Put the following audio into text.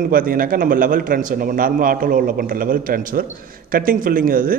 பார்த்தீங்கன்னாக்கா நம்ம level transfer, நம்ம நார்மலாக ஆட்டோ லெவலில் பண்ணுற level transfer. Cutting filling அது.